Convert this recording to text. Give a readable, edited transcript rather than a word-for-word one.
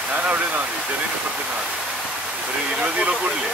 ഞാൻ അവിടെ നിന്നാൽ മതി, ചെറിയ ഇപ്പുറത്തിരുന്നാൽ മതി. ഒരു 20 കിലോ കൂടില്ലേ?